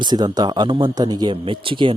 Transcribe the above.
ಹನುಮಂತನಿಗೆ ಮೆಚ್ಚುಗೆಯನ್ನು.